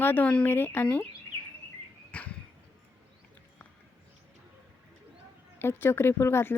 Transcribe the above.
2 मिरी आणि एक चक्री फूल घातलं.